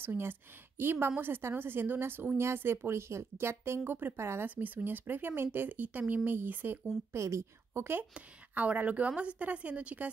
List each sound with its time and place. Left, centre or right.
0.0 s a woman's voice: right
4.5 s speech: right
7.1 s a woman's voice: right
8.1 s speech: right